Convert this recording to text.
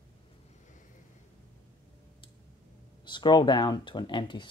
Scroll down to an empty